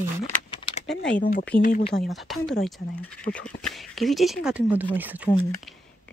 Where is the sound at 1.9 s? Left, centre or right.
Centre.